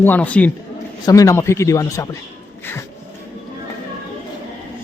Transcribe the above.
કૂવાનો scene સમીનામાં ફેંકી દેવાનો છે આપણે.